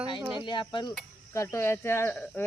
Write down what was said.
Finally आपण कटोयाच्या.